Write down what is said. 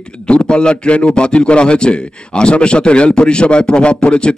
দূরপাল্লার ট্রেনও বাতিল করা হয়েছে। আসামের সাথে রেল পরিষেবায় প্রভাব পড়েছে।